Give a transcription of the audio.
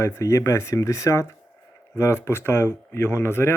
EB70. Зараз поставив його на заряд.